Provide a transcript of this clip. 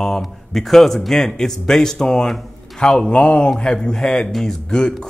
Because again, it's based on how long have you had these good